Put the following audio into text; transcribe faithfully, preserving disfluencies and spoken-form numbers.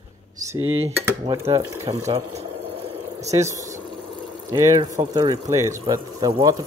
See what that comes up. It says air filter replaced, but the water